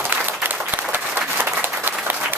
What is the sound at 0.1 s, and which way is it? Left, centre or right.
Applause, right.